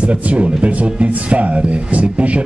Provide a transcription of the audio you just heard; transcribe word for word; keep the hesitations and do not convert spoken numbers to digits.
Per soddisfare semplicemente.